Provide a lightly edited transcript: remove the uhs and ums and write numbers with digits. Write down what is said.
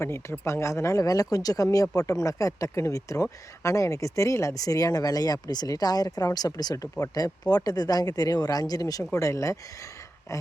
பண்ணிகிட்டு இருப்பாங்க. அதனால் விலை கொஞ்சம் கம்மியாக போட்டோம்னாக்கா டக்குன்னு விற்றுரும். ஆனால் எனக்கு தெரியல அது சரியான விலையா அப்படி சொல்லிட்டு 1000 கிரவுன்ஸ் அப்படி சொல்லிட்டு போட்டேன். போட்டது தாங்க தெரியும், ஒரு 5 நிமிஷம் கூட இல்லை.